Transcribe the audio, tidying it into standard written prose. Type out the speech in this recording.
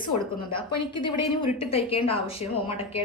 കൊടുക്കുന്നുണ്ട്. അപ്പോൾ എനിക്കിത് ഇവിടെ ഇനി ഉരുട്ടി തയ്ക്കേണ്ട ആവശ്യമോ മടക്കേണ്ട.